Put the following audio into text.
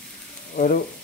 ഒരു.